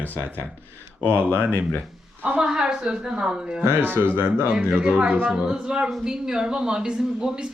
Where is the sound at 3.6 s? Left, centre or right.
Right.